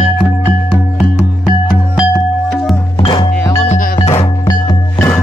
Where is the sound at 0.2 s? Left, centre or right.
Centre.